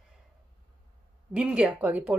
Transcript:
බිම් ගෙයක් වගේ.